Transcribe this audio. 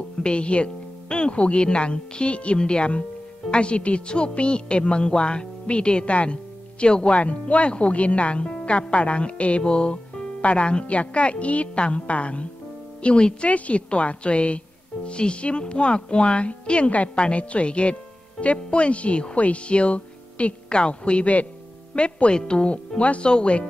迷惑，向妇人人起淫念，抑是伫厝边的门外覕咧等，招愿我的妇人人佮别人下无，别人也佮伊同房，因为这是大罪，是审判官应该办的罪孽。这本是火烧，直到毁灭，欲废除我所有的。